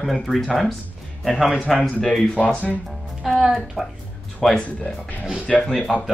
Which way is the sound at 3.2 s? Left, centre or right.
Centre.